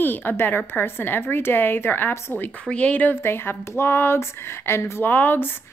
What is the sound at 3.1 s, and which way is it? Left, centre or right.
A woman's voice, left.